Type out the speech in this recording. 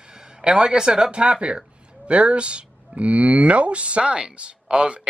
And like I said, up top here, there's no signs of